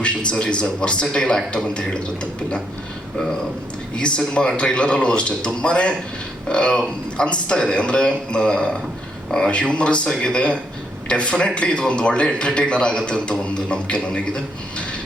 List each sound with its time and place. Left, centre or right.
0.0 s a man's voice: left
3.9 s a man's voice: centre